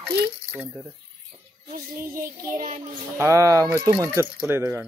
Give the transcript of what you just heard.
कोणतं रे? हा, मग तू म्हण, चल, तुला येतं गाणं.